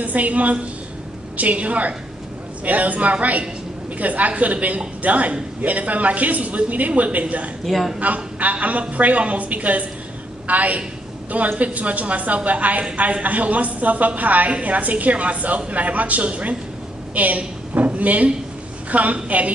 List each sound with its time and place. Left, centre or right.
0.0 s a woman's voice: right
7.6 s a woman's voice: centre
8.0 s a woman's voice: right